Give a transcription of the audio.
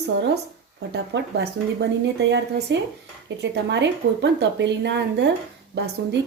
સરસ ફટાફટ બાસુંદી બનીને તૈયાર થશે. એટલે તમારે કોઈપણ તપેલીના અંદર બાસુંદી.